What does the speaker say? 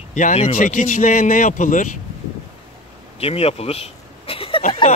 Yani Gemi var. Çekiçle ne yapılır? Gemi yapılır.